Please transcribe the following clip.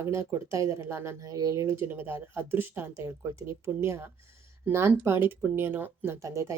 ಬಾಗಿಣ ಕೊಡ್ತಾ ಇದ್ದಾರಲ್ಲ, ನನ್ನ ಏಳೇಳು ಜನ್ಮದ ಅದೃಷ್ಟ ಅಂತ ಹೇಳ್ಕೊಳ್ತೀನಿ. ಪುಣ್ಯ, ನಾನು ಮಾಡಿದ ಪುಣ್ಯನೋ ನನ್ನ ತಂದೆ ತಾಯಿ.